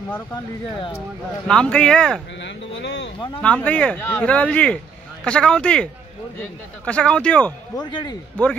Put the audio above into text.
नाम कही है? नाम कही है? हीरालाल जी। कशा गाँव थी? कशा गाँव थी हो? बोरखेड़ी। बोर।